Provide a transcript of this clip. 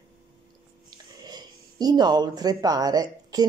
Inoltre pare che